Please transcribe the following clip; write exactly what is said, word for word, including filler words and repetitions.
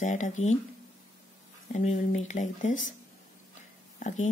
Again, and we will make like this. Again.